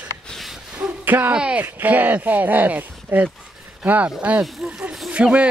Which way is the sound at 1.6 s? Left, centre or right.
Right.